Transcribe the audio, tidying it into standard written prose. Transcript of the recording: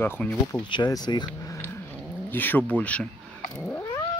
У него получается их еще больше.